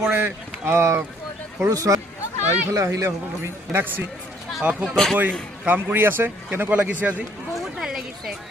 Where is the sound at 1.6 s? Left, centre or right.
Right.